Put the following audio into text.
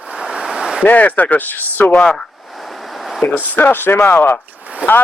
Nie jest jakoś suła strasznie mała.